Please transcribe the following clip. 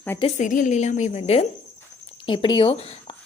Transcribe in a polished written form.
மற்ற சீரியல் எல்லாமே வந்து எப்படியோ.